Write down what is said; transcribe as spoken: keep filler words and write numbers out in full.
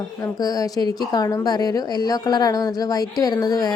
നമുക്ക് ശരിക്കും കാണുമ്പോൾ അറിയാം, ഒരു യെല്ലോ കളറാണ് വന്നിട്ടുള്ളത്. വൈറ്റ് വരുന്നത് വേറെ.